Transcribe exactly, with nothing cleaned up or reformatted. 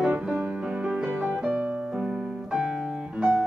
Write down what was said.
(no speech)